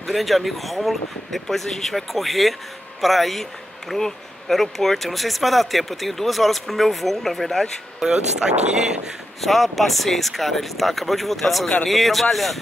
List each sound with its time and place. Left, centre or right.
0.0 s speech: centre
8.1 s speech: right
9.4 s speech: centre